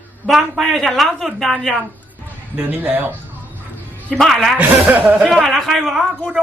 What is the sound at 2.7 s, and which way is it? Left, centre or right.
Speech, right.